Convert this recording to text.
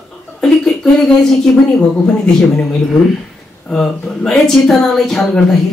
अलिक कहिलेकाहीँ चाहिँ के पनि भएको पनि देखेँ भने मैले बरु लय चेतनालाई ख्याल गर्दाखेरि।